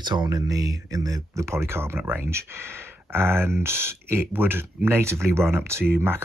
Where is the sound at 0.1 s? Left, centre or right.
Right.